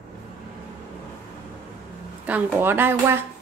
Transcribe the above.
Cần của Daiwa.